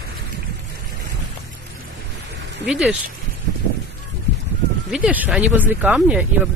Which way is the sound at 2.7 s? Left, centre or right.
Centre.